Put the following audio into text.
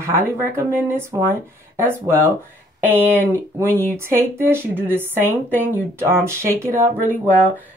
Highly recommend this one as well. And when you take this, you do the same thing. You shake it up really well.